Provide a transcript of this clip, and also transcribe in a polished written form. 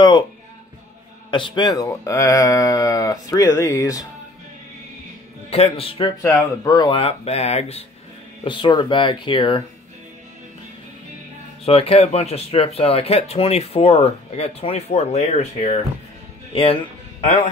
So I spent 3 of these cutting strips out of the burlap bags, this sort of bag here. So I cut a bunch of strips out. I cut 24. I got 24 layers here, and I don't